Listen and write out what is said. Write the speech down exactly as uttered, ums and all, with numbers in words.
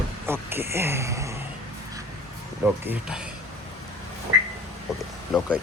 Okay, lock ചെയ്യട്ടെ. Okay, ലോക്കായി.